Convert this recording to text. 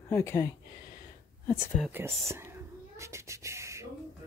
Okay, let's focus.